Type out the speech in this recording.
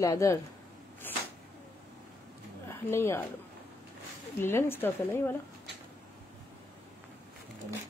Leather नहीं यार, linen stuff है ना ये वाला।